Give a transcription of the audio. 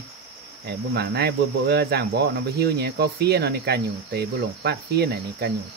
Mbuo mangc naaiv mbuo nzangc mborqv nor mbuo hiuv nyei, gorngv fiev nor ninh ganh nyungc deix, mbuo longc batv fiev naaic ninh ganh nyungc